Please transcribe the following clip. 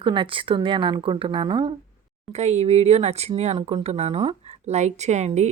మీకు నచ్చుతుంది అని అనుకుంటున్నాను. ఇంకా ఈ వీడియో నచ్చింది అనుకుంటున్నాను. లైక్ చేయండి.